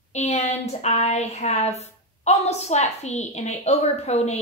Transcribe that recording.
And I have almost flat feet and I overpronate.